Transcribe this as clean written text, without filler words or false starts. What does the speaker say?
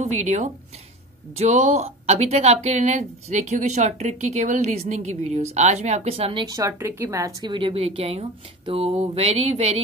Video जो अभी तक आपके लिए देखी होगी शॉर्ट ट्रिक की केवल रीजनिंग की वीडियोस, आज मैं आपके सामने एक शॉर्ट ट्रिक की मैथ्स की वीडियो भी लेके आई हूँ। तो वेरी वेरी।